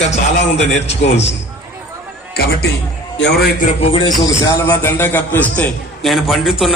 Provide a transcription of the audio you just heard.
చాలా ఉంది నేర్చుకోవాల్సింది. కాబట్టి ఎవరో ఇద్దరు పొగిడేసి ఒక శాలువా దండ కప్పేస్తే నేను పండితున్నా.